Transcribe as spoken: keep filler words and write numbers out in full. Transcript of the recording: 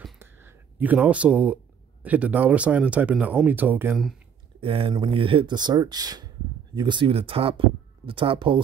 You can also hit the dollar sign and type in the O M I token, and when you hit the search, you can see the top the top post.